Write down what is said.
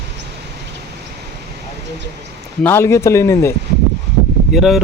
నాలుగీతలు ఈనింది. 20.